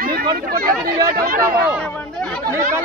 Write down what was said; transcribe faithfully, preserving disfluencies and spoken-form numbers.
నీ కొడుకు పుట్టక నీవేటవుతావు? నీ.